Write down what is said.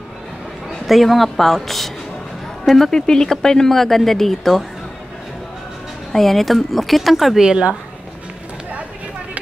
Ito yung mga pouch. May mapipili ka pa rin ng mga ganda dito. Ayan, ito, cute ang Carvela.